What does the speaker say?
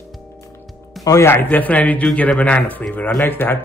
Oh yeah, I definitely do get a banana flavor. I like that.